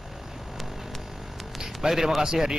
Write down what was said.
Baik, terima kasih Herdi.